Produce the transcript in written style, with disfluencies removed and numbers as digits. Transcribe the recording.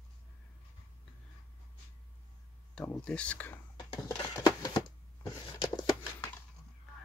Double disc.